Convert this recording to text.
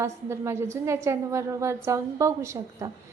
असेल तर माझ्या जुन्या चॅनलवर जाऊन बघू शकता.